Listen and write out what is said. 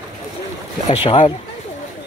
الأشغال.